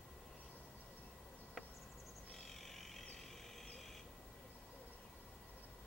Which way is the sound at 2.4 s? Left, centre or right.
Centre.